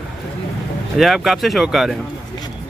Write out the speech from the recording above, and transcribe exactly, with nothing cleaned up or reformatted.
अच्छा, आप कब से शौक कर रहे हैं?